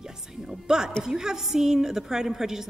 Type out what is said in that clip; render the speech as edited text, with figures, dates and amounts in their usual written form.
Yes, I know. But if you have seen the Pride and Prejudice